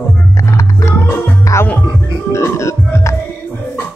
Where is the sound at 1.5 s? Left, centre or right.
Left.